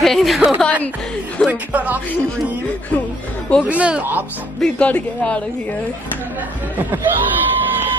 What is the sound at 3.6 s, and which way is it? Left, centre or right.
Speech, centre.